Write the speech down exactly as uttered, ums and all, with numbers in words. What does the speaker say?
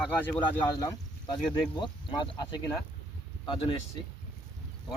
ফাঁকা আছে বলে আজকে আসলাম। তো আজকে দেখবো মাছ আছে কিনা, তার জন্য এসেছি।